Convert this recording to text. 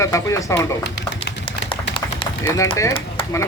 తప్పు చేస్తూ ఉంటాం. ఏంటంటే మనం.